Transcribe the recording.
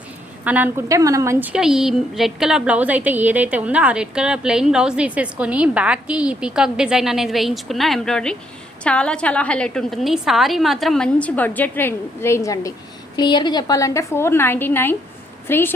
అని అనుకుంటే మనం మంచిగా ఈ red colour blouse అయితే ఏదైతే ఉందో ఆ red colour plain blouse తీసేసుకొని బ్యాక్కి ఈ పీకాక్ డిజైన్ అనేది వేయించుకున్న ఎంబ్రాయిడరీ చాలా చాలా హైలైట్ ఉంటుంది. సారీ మాత్రం మంచి బడ్జెట్ రేంజ్ అండి. క్లియర్గా చెప్పాలంటే 499 ఫ్రీ.